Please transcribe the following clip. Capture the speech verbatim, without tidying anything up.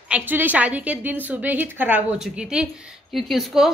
Actually शादी के दिन सुबह ही खराब हो चुकी थी, क्योंकि उसको।